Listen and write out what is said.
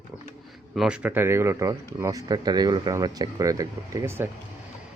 নষ্ট একটা রেগুলেটর আমরা চেক করে দেখব, ঠিক আছে?